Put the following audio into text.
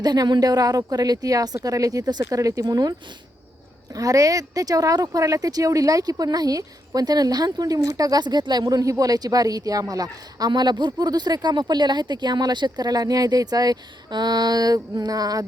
धन्या मुंड्यावर आरोप करायला ती, असं करायला ती, तसं करायला ती म्हणून. अरे, त्याच्यावर आरोप करायला त्याची एवढी लायकी पण नाही, पण त्यानं लहान तोंडी मोठा घास घेतलाय म्हणून ही बोलायची बारी येते आम्हाला. आम्हाला भरपूर दुसरे कामं पडलेलं आहेत की आम्हाला शेतकऱ्याला न्याय द्यायचा आहे.